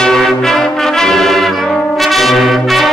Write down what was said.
(no speech)